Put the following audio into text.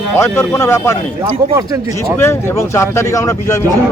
হয়তোর কোনো ব্যাপার নেই, জিতবে এবং 4 তারিখ আমরা বিজয় মিছিল।